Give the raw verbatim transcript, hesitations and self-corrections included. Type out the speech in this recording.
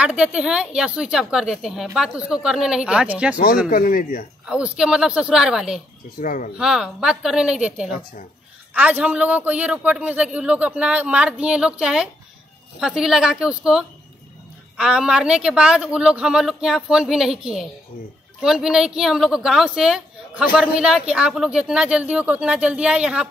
काट देते हैं या स्विच ऑफ कर देते हैं, बात उसको करने नहीं देते। आज क्या कौन करने नहीं दिया? उसके मतलब ससुराल वाले। ससुराल वाले, हाँ, बात करने नहीं देते लोग। अच्छा। आज हम लोगों को ये रिपोर्ट में से लोग अपना मार दिए लोग, चाहे फसरी लगा के उसको आ, मारने के बाद वो लोग हम लोग के यहाँ फोन भी नहीं किए, फोन भी नहीं किए। हम लोग को गांव से खबर मिला कि आप लोग जितना जल्दी हो उतना जल्दी आए यहाँ।